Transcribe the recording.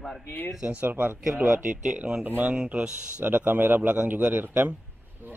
Sensor parkir 2 titik teman-teman. Terus ada kamera belakang juga, rear cam.